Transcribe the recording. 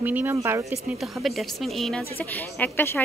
Minimum 12 piece নিতে হবে। That's mean এই না যে একটা শাড়ি।